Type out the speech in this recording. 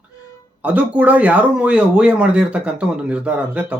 ಅದು ಕೂಡ ಯಾರೂ ಊಹೆ ಮಾಡದೇ ಇರತಕ್ಕಂಥ ಒಂದು ನಿರ್ಧಾರ ಅಂದರೆ.